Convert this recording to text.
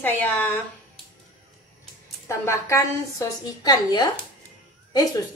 Saya tambahkan sos ikan ya. Sos.